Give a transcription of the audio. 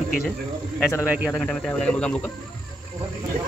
तेज है, ऐसा लग रहा है कि आधा घंटा में तैयार हो जाएगा मुर्गा हम लोग का।